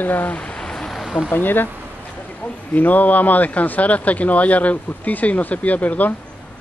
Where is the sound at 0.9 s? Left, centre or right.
Centre.